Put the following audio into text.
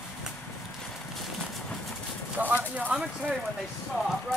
So, I'm gonna tell you when they stop. Right.